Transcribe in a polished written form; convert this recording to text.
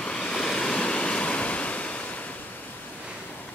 (no speech)